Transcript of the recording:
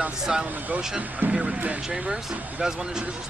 Asylum in Goshen. I'm here with the band Chambers. You guys want to introduce yourself?